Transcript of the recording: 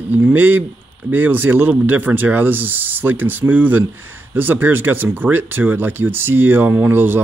You may be able to see a little difference here, how this is slick and smooth, and this up here's got some grit to it, like you would see on one of those